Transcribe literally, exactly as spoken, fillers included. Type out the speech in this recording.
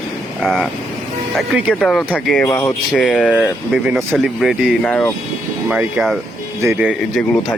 Cricketer থাকে বা হচ্ছে বিভিন্ন সেলিব্রিটি নায়ক নায়িকা যে যেগুলো থাকে।